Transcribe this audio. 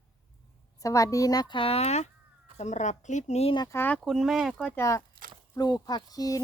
สวัสดีนะคะ สำหรับคลิปนี้นะคะ คุณแม่ก็จะปลูกผักชี